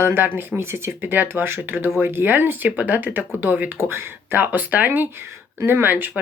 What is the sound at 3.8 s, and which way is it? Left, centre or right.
Speech, right.